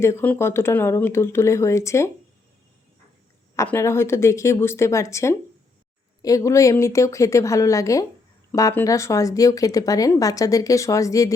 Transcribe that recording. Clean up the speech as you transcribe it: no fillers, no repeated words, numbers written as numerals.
দেখুন কতটা নরম তুলতুলে হয়েছে, আপনারা হয়তো দেখেই বুঝতে পারছেন। এগুলো এমনিতেও খেতে ভালো লাগে বা আপনারা সস দিয়েও খেতে পারেন। বাচ্চাদেরকে সস দিয়ে।